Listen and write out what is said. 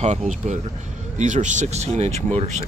Potholes, but these are 16-inch motorcycle.